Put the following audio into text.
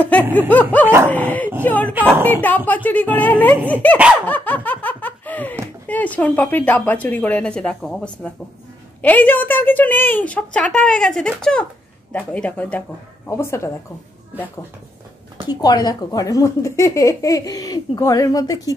শোন পাপড়ির ডাব্বা চুরি করে এনেছি, শোন পাপড়ির ডাব্বা চুরি করে এনেছে। দেখো অবস্থা দেখো, এই যে ওতে আর কিছু নেই, সব চাটা হয়ে গেছে, দেখছো? দেখো, এই দেখো, দেখো অবস্থাটা দেখো, দেখো কি করে, দেখো ঘরের মধ্যে, ঘরের মধ্যে কি।